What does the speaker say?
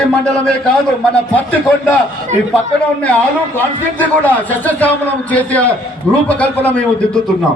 మండలమే కాదు, మన పత్తికొండ ఈ పక్కన ఉన్న ఆలూరు కాన్స్టిట్యున్సీ కూడా సస్యశ్యామలం చేసే రూపకల్పన మేము దిద్దుతున్నాం.